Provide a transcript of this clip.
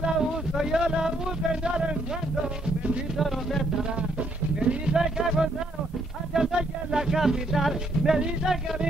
La busco, yo la busco y no la encuentro. Bendito, ¿dónde estará? Me dice que encontraron antes de en la capital. Me dice que mi